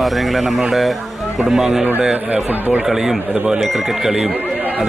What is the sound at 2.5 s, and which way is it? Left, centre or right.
Speech, right.